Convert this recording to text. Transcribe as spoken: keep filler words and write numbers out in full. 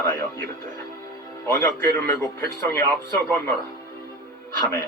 말하여 이르되 언약궤를 메고 백성에 앞서 건너라. 하매.